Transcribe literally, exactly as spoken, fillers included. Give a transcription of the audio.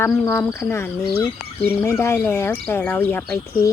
ำงอมขนาดนี้กินไม่ได้แล้วแต่เราอย่าไปทิ้ง